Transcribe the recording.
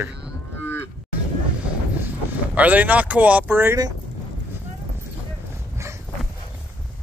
Are they not cooperating?